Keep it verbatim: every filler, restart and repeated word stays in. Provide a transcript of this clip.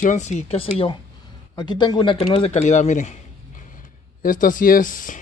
Si qué sé yo. Aquí tengo una que no es de calidad, miren. Esta sí es.